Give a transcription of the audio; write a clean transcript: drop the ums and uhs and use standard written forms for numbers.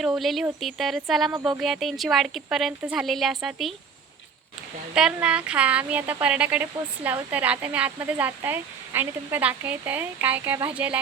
रोवलेली होती. तर चला मग बघूया त्यांची वाढ कितपर्यंत झालेली असा ती. तर ना आम्ही आता परड्याकडे पोचलो. तर आता मी आतमध्ये जात आहे आणि तुमका दाखवत आहे काय काय भाज्या.